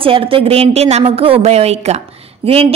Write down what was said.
ചേർത്ത് green tea നമുക്ക് ഉപയോഗിക്കാം. Green tea.